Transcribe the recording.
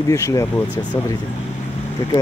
Шляпу вот сейчас, смотрите. Такая.